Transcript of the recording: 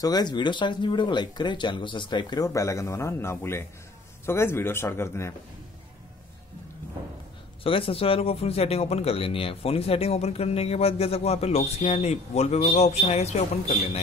So guys video start करने video को like करें, चैनल को सब्सक्राइब करें और बेल आइकन दबाना ना भूलें। So guys video start करते हैं। सो गाइस सबसे पहले आपको phone setting open कर लेनी है। फोन की सेटिंग ओपन करने के बाद गाइस आपको वहाँ पे lock screen and wallpaper का ऑप्शन आएगा, इस पर ओपन कर लेना है।